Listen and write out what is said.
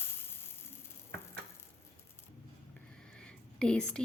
Tasty.